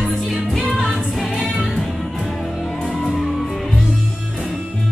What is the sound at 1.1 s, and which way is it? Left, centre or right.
Music, centre.